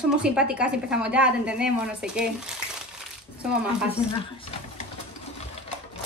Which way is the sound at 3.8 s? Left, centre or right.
Centre.